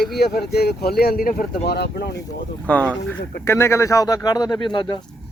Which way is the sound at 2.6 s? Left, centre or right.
Centre.